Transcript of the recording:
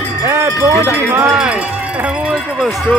É bom demais, é muito gostoso.